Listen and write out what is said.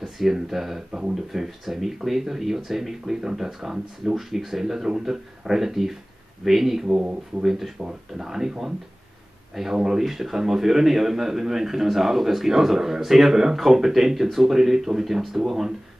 Das sind etwa 115 Mitglieder, IOC-Mitglieder, und da hat es ganz lustige Gesellen darunter. Relativ wenig, die von Wintersport eine Ahnung haben. Ich habe mal eine Liste, kann mal führen, ja, wenn wir wollen, können wir es anschauen. Es gibt also sehr super, ja. Kompetente und saubere Leute, die mit dem zu tun haben.